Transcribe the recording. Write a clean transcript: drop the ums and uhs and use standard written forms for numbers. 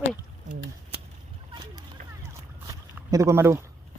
นี่ทุกคนมาดู